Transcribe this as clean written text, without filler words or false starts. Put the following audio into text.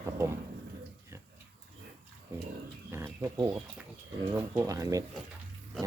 ครับผม นี่อาหารพวกผู้ครับพวกอาหารเม็ด